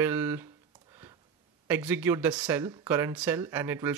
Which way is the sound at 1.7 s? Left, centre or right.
Centre.